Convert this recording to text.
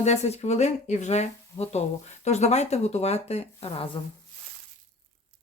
10 хвилин і вже готово. Тож давайте готувати разом.